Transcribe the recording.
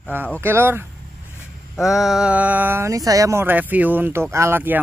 Oke lur, ini saya mau review untuk alat yang